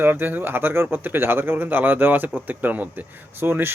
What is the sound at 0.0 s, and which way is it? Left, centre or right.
Speech, right.